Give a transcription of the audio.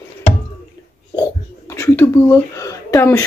Что это было? Там еще.